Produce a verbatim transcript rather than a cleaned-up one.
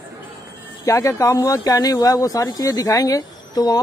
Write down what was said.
क्या क्या काम हुआ, क्या नहीं हुआ है, वो सारी चीजें दिखाएंगे। तो वहाँ।